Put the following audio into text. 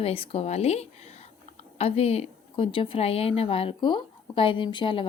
వేసుకోవాలి. అవి కొంచెం ఫ్రై అయిన వరకు ఒక 5 నిమిషాల.